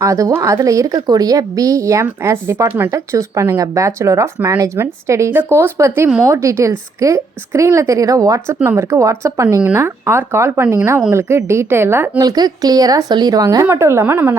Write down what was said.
அதுவும் அதில் இருக்கக்கூடிய பிஎம்எஸ் டிபார்ட்மெண்ட்டை சூஸ் பண்ணுங்கள், bachelor of management studies. இந்த கோர்ஸ் பற்றி மோர் டீட்டெயில்ஸ்க்கு ஸ்க்ரீனில் தெரிகிற வாட்ஸ்அப் நம்பருக்கு வாட்ஸ்அப் பண்ணிங்கன்னா ஆர் கால் பண்ணிங்கன்னா உங்களுக்கு டீட்டெயிலாக உங்களுக்கு கிளியராக சொல்லிடுவாங்க. அது மட்டும் இல்லாமல் நம்ம